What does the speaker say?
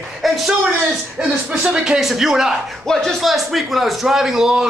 And so it is in the specific case of you and I. Why, just last week when I was driving along